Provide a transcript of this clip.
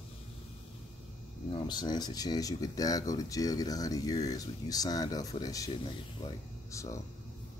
You know what I'm saying? It's a chance you could die, go to jail, get 100 years. But you signed up for that shit, nigga. Like, so.